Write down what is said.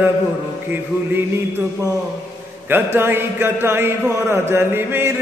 রুখে ভুলিনি তো পথ, কাটাই কাটাই ভরা জালিমের।